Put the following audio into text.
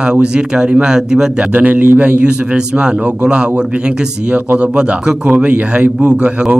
Wasiirka arrimaha dibadda, Mudane Liibaan Yuusuf Cismaan, oo golaha warbixin ka siiyey qodobada ka kooban yahay buugga.